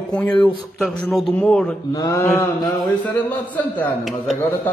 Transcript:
Cunha é o secretário regional do Humor. Não, não, esse era de lá de Santana, mas agora está.